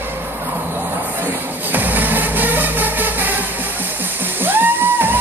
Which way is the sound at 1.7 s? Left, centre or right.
Right.